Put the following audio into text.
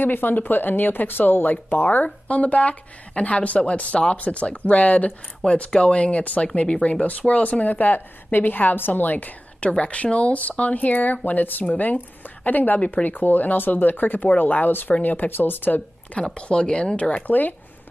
It'd be fun to put a NeoPixel like bar on the back and have it so that when it stops, it's like red. When it's going, it's like maybe rainbow swirl or something like that. Maybe have some like directionals on here when it's moving. I think that'd be pretty cool. And also the Cricut board allows for NeoPixels to kind of plug in directly.